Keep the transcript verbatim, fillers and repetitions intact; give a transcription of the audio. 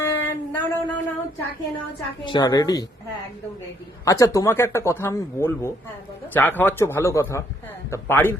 নাও নাও নাও নাও, চা খেয়ে নাও, চা খেয়ে নাও। চা রেডি? হ্যাঁ, একদম রেডি। আচ্ছা, তোমাকে একটা কথা আমি বলবো। হ্যাঁ, বলো। চা খাওয়াচ্ছ ভালো কথা, হ্যাঁ। তা বাড়ির।